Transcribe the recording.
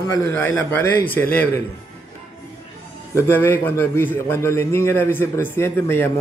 Póngalo ahí en la pared y celébrelo. Yo otra vez cuando Lenín era vicepresidente me llamó.